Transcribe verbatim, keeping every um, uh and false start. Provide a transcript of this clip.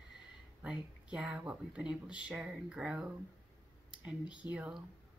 Like, yeah, what we've been able to share and grow and heal.